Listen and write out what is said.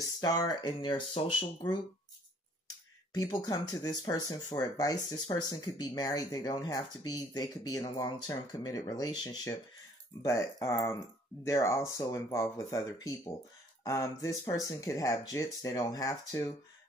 Star in their social group. People come to this person for advice. This person could be married. They don't have to be. They could be in a long-term committed relationship, but they're also involved with other people. This person could have jits. They don't have to.